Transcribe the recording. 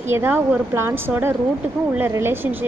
ஏதாவது ஒரு பிளான்ட்ஸோட ரூட்டுக்கும் உள்ள ரிலேஷன்ஷிப்.